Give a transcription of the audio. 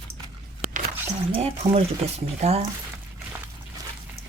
다음에 버무려 주겠습니다.